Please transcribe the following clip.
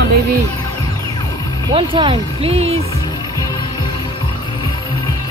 Baby. One time, please.